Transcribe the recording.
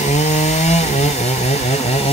(no speech)